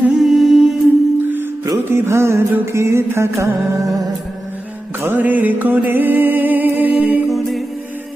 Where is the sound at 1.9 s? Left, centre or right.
Right.